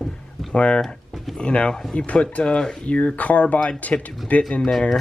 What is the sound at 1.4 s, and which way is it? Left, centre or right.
Speech, left.